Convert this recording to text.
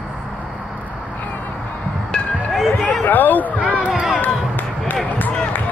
There you go.